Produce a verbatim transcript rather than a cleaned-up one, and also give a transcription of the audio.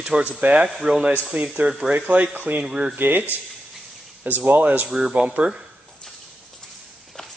Towards the back, real nice clean third brake light, clean rear gate, as well as rear bumper.